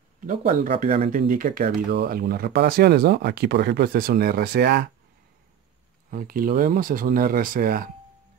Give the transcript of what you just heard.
Lo cual rápidamente indica que ha habido algunas reparaciones, ¿no? Aquí, por ejemplo, este es un RCA. Aquí lo vemos, es un RCA.